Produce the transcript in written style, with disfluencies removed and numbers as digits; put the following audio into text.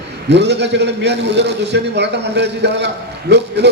विरोधकाच्याकडे मी आणि उदयराव जोशी यांनी मराठा मंडळाची ज्यावेळेला लोक गेलो.